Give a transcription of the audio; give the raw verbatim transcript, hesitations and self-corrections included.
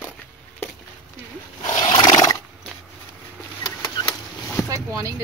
Hmm? It's like wanting to.